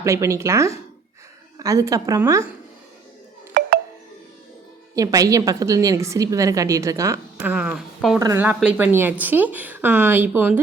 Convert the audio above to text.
Apply பண்ணிக்கலாம். அதுக்கப்புறமா என் பையன் பக்கத்துலேருந்து எனக்கு சிரிப்பு வேறு காட்டிகிட்டு இருக்கான். பவுடர் நல்லா அப்ளை பண்ணியாச்சு. இப்போ வந்து.